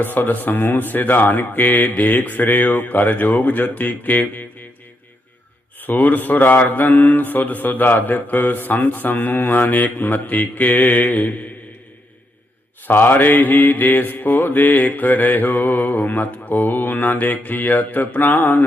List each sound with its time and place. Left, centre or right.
0.0 s mantra: left
5.8 s mantra: left
12.9 s mantra: left